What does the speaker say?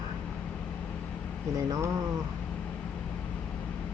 อยู่ไหนเนาะ